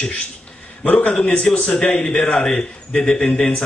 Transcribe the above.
Mă rog ca Dumnezeu să dea eliberare de dependența.